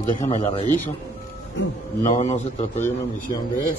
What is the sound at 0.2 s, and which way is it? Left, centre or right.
Speech, left.